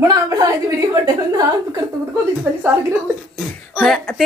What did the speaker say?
بنا بنا دی ویڈیو وڈے نا کرتوت کھولی تے پہلی سالگرہ۔